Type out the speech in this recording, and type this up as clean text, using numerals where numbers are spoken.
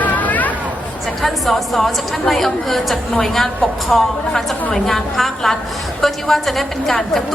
จากท่านสสจากท่านนายอำเภอจากหน่วยงานปกครองนะคะจากหน่วยงานภาครัฐ เพื่อที่ว่าจะได้เป็นการกระตุ้น